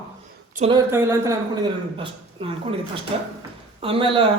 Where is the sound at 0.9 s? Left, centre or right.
Centre.